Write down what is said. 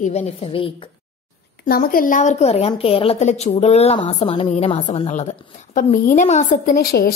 Even if awake. നമുക്കെല്ലാവർക്കും അറിയാം കേരളത്തിലെ ചൂടുള്ള മാസമാണ് മീനമാസം എന്നുള്ളത്. അപ്പം മീനമാസത്തിന് ശേഷം.